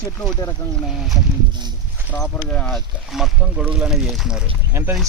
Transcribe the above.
చెట్లు ఒకటే రకంగా ఉన్నాయి కటింగ్ చూడండి. ప్రాపర్గా మొత్తం గొడుగులు అనేది చేసినారు. ఎంత?